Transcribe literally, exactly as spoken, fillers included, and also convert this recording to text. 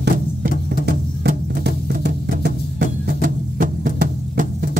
(no speech)